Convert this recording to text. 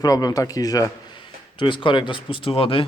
Problem taki, że tu jest korek do spustu wody.